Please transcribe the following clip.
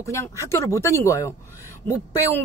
그냥 학교를 못 다닌 거예요. 못 배운.